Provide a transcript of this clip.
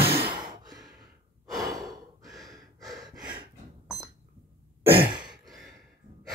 (no speech)